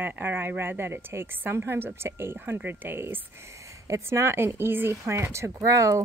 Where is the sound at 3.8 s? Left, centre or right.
Right.